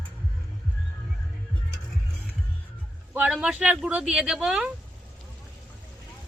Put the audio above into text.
গরম মশলার গুঁড়ো দিয়ে দেব।